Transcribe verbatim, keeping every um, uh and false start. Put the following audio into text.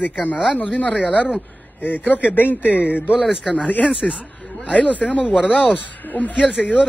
De Canadá nos vino a regalar, eh, creo que veinte dólares canadienses. Ahí los tenemos guardados. Un fiel seguidor.